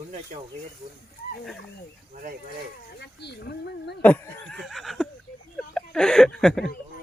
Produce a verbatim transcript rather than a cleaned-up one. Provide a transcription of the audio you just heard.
บุญนะเจ้าไปเฮ็ดบุญ มาได้มาได้ ลักกี้มึงมึงมึง